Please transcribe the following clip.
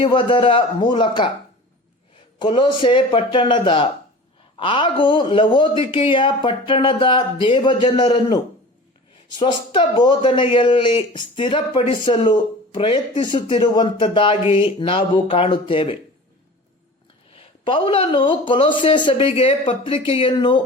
ಬರೆಯುವುದರ ಮೂಲಕ ಕೊಲೊಸ್ಸೆ ಪಟ್ಟಣದ ಹಾಗೂ ಲವೋದಿಕೆಯ ಪಟ್ಟಣದ ದೇವಜನರನ್ನು ಸ್ವಸ್ಥ ಬೋಧನೆಯಲ್ಲಿ ಸ್ಥಿರಪಡಿಸಲು ಪ್ರಯತ್ನಿಸುತ್ತಿರುವಂಥದ್ದಾಗಿ ನಾವು ಕಾಣುತ್ತೇವೆ. ಪೌಲನು ಕೊಲೊಸ್ಸೆ ಸಭೆಗೆ ಪತ್ರಿಕೆಯನ್ನು.